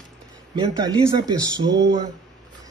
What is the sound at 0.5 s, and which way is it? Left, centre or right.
Speech, centre.